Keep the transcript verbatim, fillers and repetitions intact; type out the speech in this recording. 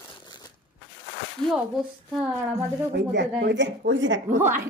কি অবস্থা, আর আমাদেরও ঘুমোতে দেয়। ওই দেখ, ওই দেখ।